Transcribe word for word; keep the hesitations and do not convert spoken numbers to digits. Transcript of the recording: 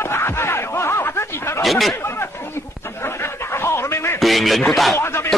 Dẫn đi. Truyền lệnh của ta.